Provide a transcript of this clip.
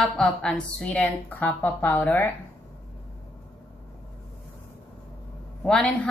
Cup of unsweetened cocoa powder. 1 1/2.